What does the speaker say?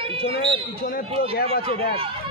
পিছনে পিছনে পুরো গ্যাপ আছে দেখ।